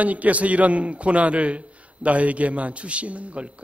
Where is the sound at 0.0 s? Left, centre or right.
Right.